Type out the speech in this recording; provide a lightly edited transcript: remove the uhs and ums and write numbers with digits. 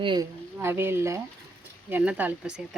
அவியலில் எண்ணெய் தாளிப்பு சேர்த்து.